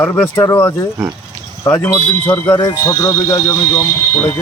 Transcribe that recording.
হারভেস্টারও আছে। তাজিমুদ্দিন সরকারের 17 বিঘা জমি গম পড়েছে।